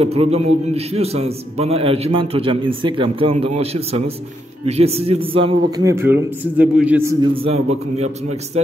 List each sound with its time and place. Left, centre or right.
0.0 s a man's voice: right